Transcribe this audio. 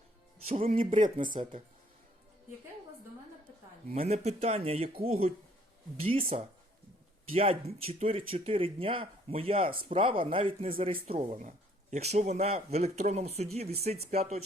Що ви мені бред несете? Яке у вас до мене питання? У мене питання, якого біса 5, 4 дня моя справа навіть не зареєстрована, якщо вона в електронному суді висить з 5.